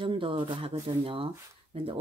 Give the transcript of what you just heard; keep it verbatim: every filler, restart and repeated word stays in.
정도로 하거든요. 근데.